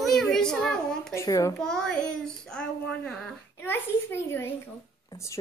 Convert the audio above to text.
The only reason I want to play football is I wanna. Unless you sprained your ankle. That's true.